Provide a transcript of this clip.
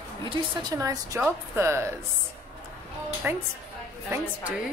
You do such a nice job, Thurz. Thanks, dude.